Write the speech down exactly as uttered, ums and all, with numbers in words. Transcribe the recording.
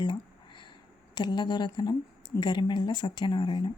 తెల్లదొరతనం Garimella Satyanarayana.